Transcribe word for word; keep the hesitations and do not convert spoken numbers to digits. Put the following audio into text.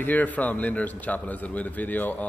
Here from Linders and Chapelizod with a video.